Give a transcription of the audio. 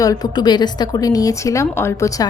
অল্প একটু বেরেস্তা করে নিয়েছিলাম, অল্প চা।